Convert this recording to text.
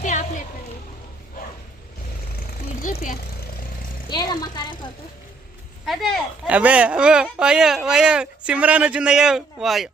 ఆ ప్లేట్లో ఇటు చూపి. ఏదమ్మా కరేపాకు? అదే. అబ్బే అబ్బో, వాయో వాయో, సిమ్రాన్ వచ్చిందయ్యో వాయో.